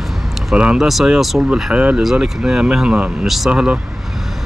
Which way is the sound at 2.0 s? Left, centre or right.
Centre.